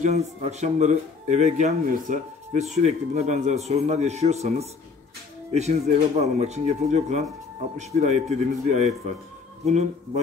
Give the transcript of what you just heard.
Kocanız akşamları eve gelmiyorsa ve sürekli buna benzer sorunlar yaşıyorsanız eşinizi eve bağlamak için yapılacak olan 61 ayet dediğimiz bir ayet var. Bunun